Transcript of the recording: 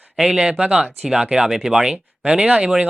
အိလေဘက်ကချီလာခဲ့တာပဲဖြစ်ပါတယ်။မန်ယူနည်းပြအမိုရင်။